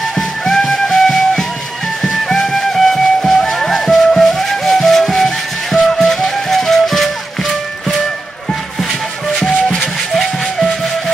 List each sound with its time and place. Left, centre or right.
0.5 s music: centre
9.5 s music: left
10.1 s music: centre